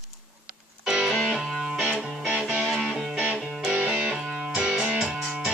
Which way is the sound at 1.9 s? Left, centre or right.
Right.